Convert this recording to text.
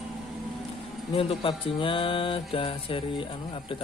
Ini untuk PUBG-nya udah seri update.